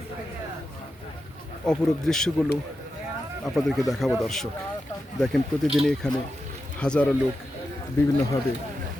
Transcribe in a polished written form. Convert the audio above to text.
অপরূপ দৃশ্যগুলো আপনাদেরকে দেখাবো দর্শক। দেখেন, প্রতিদিনই এখানে হাজারো লোক বিভিন্নভাবে।